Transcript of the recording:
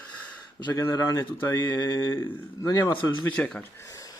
Że generalnie tutaj no nie ma co już wyciekać.